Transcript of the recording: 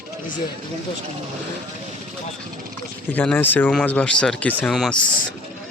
এখানে সেও মাছ ভাসছে আর কি, সেও মাছ।